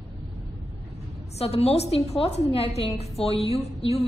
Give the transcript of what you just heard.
So the most important thing I think for UV